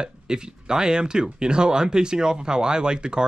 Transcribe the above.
If I am too, you know, I'm basing it off of how I like the car.